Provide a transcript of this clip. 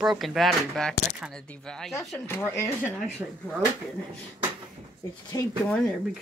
Broken battery back, that kind of devalues. It isn't actually broken. It's taped on there because.